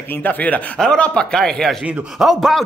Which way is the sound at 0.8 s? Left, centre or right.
Centre.